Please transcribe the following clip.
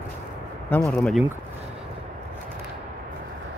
Nem arra megyünk.